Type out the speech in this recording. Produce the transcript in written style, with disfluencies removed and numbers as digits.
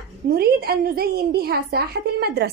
نريد أن نزين بها ساحة المدرسة.